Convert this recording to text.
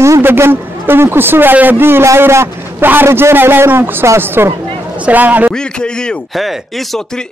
Idiin degan idinku sugaayo haddii Ilaahay yidhaah. Waxaan rajaynaya Ilahay inuu ku soo asturo. Salaamu calaykum. Wiilkaygiiow. Hee. Ii soo tiri.